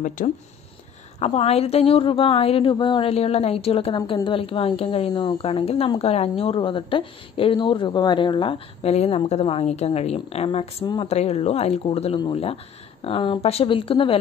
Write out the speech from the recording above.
പറ്റും. അപ്പോൾ 1500 രൂപ 1000 രൂപ വിലയുള്ള നൈറ്റികളൊക്കെ നമുക്ക് എന്ത് വിലയ്ക്ക് വാങ്ങിക്കാൻ കഴിയുമെന്ന് നോക്കുകയാണെങ്കിൽ നമുക്ക് ഒരു 500 രൂപ തൊട്ട് 700 രൂപ വരെയുള്ള വിലയിൽ നമുക്കത് വാങ്ങിക്കാൻ കഴിയും. മാക്സിമം അത്രയേ ഉള്ളൂ, അതിൽ കൂടുതലൊന്നുമില്ല. പക്ഷേ വിൽക്കുന്ന വില